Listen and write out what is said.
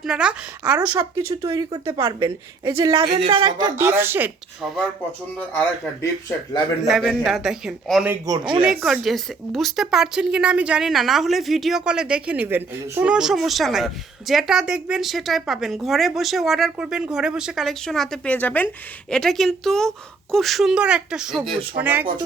আপনারা আরও সব কিছু তৈরি করতে পারবেন। এই যে ল্যাভেন্ডার একটা ডিপ শেড, সবার পছন্দের আর একটা deep shade lavender. Lavender দেখেন, অনেক গর্জিয়াস, অনেক গর্জিয়াস। বুঝতে পারছেন কিনা আমি জানি না, না হলে ভিডিও কলে দেখে নেবেন, কোনো সমস্যা নাই। যেটা দেখবেন সেটাই পাবেন। ঘরে বসে অর্ডার করবেন, ঘরে বসে কালেকশন হাতে পেয়ে যাবেন। এটা কিন্তু খুব সুন্দর একটা সবুজ, মানে একদম।